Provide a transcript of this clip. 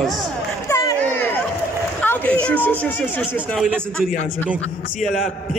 Okay, shush, shush, shush, shush, shush, shush. Now we listen to the answer. Donc, si elle a pris